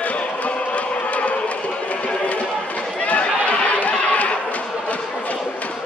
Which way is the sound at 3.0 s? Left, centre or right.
Left.